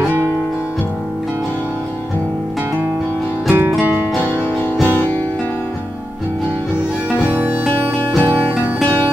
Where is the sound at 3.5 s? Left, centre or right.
Right.